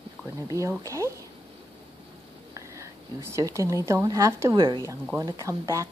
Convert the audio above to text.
You're going to be okay. You certainly don't have to worry. I'm going to come back.